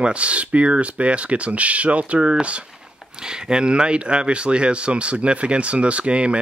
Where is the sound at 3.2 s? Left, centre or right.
Centre.